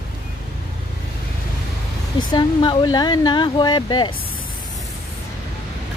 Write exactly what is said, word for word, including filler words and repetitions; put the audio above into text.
Isang maulan na Huwebes.